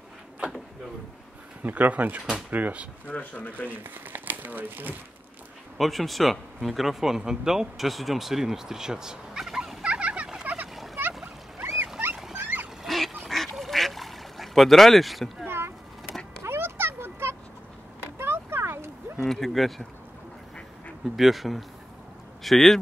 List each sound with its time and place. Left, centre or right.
1.6 s speech: right
3.1 s speech: left
3.6 s speech: right
5.8 s speech: centre
9.8 s fowl: right
10.5 s a sound: right
12.4 s a sound: right
12.8 s duck: centre
15.4 s boat: right
16.4 s a sound: right
19.1 s speech: centre
21.2 s speech: centre